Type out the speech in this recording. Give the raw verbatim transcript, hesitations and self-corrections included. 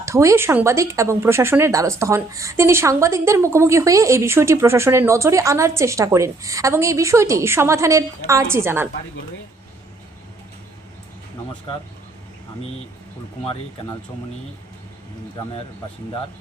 হয়ে সাংবাদিক এবং প্রশাসনের দ্বারস্থ হন। তিনি সাংবাদিকদের মুখোমুখি হয়ে এই বিষয়টি প্রশাসনের নজরে আনার চেষ্টা করেন এবং এই বিষয়টি সমাধানের আর্জি জানান। নমস্কার, আমি ফুলকুমারী ক্যানাল চৌমুহনী গ্রামের বাসিন্দা।